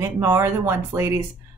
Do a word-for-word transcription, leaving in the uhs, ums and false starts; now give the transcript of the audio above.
It more than once, ladies.